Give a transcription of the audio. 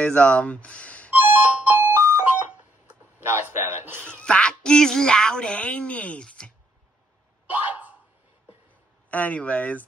Now I spam it. Fuck these loud anus. What? Anyways.